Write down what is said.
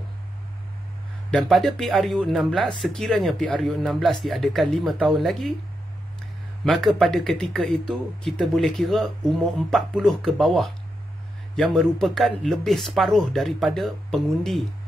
Dan pada PRU 16, sekiranya PRU 16 diadakan 5 tahun lagi, maka pada ketika itu kita boleh kira umur 40 ke bawah yang merupakan lebih separuh daripada pengundi.